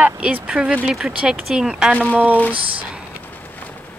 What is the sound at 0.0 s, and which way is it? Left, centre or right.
Speech, right.